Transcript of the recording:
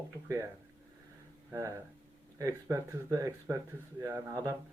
Soktuk yani. He. Ekspertiz de ekspertiz yani adam.